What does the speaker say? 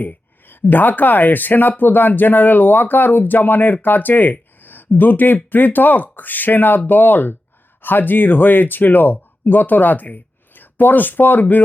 ঢাকায় সেনাপ্রধান জেনারেল ওয়াকার উজ্জামানের কাছে দুটি পৃথক সেনা দল হাজির হয়েছিল গত রাতে। পরস্পর।